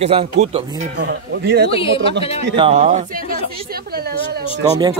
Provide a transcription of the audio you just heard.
Que sean cutos. Mire, mira esto como otro no. Ajá. Siendo así, siempre le duele. Con bien.